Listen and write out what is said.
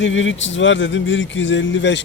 1.300 var dedim, 1.255.